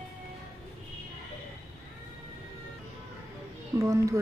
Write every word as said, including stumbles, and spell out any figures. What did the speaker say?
বন্ধুরা।